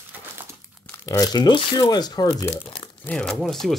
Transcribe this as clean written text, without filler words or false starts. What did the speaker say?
All right, so no serialized cards yet. Man, I want to see what